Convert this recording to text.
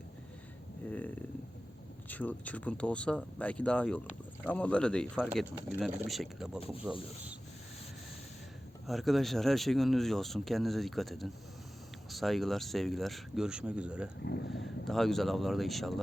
çırpıntı olsa belki daha iyi olurdu. Ama böyle değil, fark etmiyor. Yine biz bir şekilde balığımızı alıyoruz. Arkadaşlar her şey gönlünüzce olsun. Kendinize dikkat edin. Saygılar, sevgiler. Görüşmek üzere. Daha güzel avlarda inşallah.